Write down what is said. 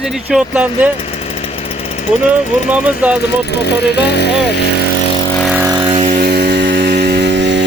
İçi otlandı. Bunu vurmamız lazım ot motoruyla. Evet.